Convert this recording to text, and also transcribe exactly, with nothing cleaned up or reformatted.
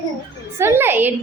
சொல்லு.